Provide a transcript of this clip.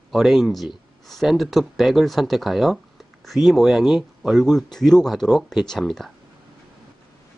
Arrange, Send to Back을 선택하여 귀 모양이 얼굴 뒤로 가도록 배치합니다.